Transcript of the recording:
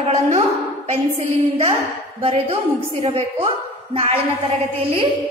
ಗಳನ್ನು ಪೆನ್ಸಿಲಿನಿಂದ ಬರೆದು ಮುಗಿಸಿರಬೇಕು. ನಾಳಿನ ತರಗತಿಯಲ್ಲಿ.